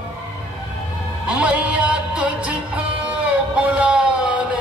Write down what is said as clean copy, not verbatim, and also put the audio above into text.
मैया तुझको बुलाने।